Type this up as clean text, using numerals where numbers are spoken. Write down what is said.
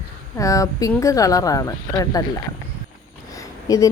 Pink കളറാണ്, റെഡല്ല.